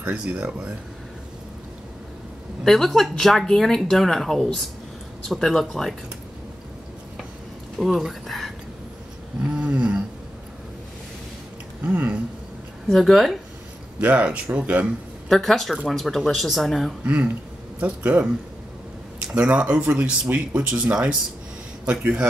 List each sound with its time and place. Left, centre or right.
0.0 s speech: centre
2.6 s a woman's voice: centre
7.7 s speech: centre
9.5 s a sound: centre
11.8 s speech: right
12.8 s a woman's voice: centre
13.9 s speech: centre
15.2 s a woman's voice: centre
17.0 s speech: right
19.3 s speech: centre